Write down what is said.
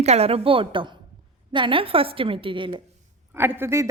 Colour bottom. ഇതാണ് first material. അടുത്തത്.